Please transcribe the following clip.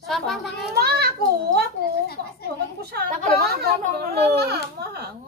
Sampah. Aku kok tuku sampah. Tak kalau ngono lho.